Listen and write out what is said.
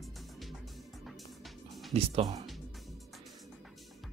Listo.